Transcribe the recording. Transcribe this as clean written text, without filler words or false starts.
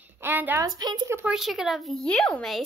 And I was painting a portrait of you, Mason.